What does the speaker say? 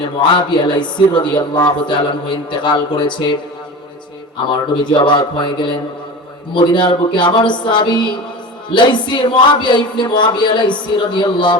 মুআবিয়া লাইসি রাদিয়াল্লাহু তাআলা আনহু ইন্তেকাল করেছে। আমার নবীজি অবাক হয়ে গেলেন। মদিনার বুকে আমার সাহাবী লাইসি মুআবিয়া ইবনে মুআবিয়া লাইসি রাদিয়াল্লাহু।